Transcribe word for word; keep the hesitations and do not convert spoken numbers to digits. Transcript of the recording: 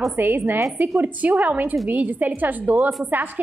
Vocês, né? Se curtiu realmente o vídeo, se ele te ajudou, se você acha que